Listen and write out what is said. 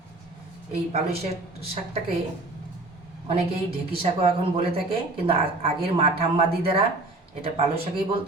এই পালং শাকটাকে অনেকেই ঢেঁকি শাকও এখন বলে থাকে, কিন্তু আগের মা ঠাম্মা দিদারা এটা পালং শাকই বলতো।